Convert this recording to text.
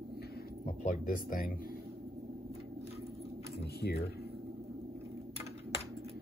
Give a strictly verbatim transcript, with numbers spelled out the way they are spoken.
I'm gonna plug this thing in here.